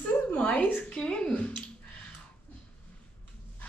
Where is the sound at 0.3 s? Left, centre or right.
Left.